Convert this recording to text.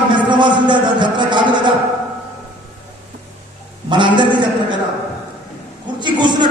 మిశ్రమాసిందే జాతర కాదు కదా, మన అందరిది జాతర కదా. కుర్చీ కూర్చున్న.